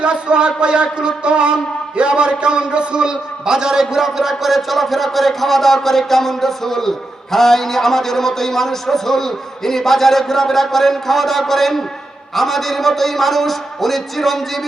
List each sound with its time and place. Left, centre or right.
0.0 s a man's voice: right; by 4.0 s centre
4.0 s a man's voice: centre